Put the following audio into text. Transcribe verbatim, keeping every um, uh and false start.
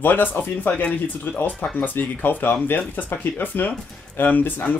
Wollen das auf jeden Fall gerne hier zu dritt auspacken, was wir hier gekauft haben. Während ich das Paket öffne, ähm, ein bisschen angefangen.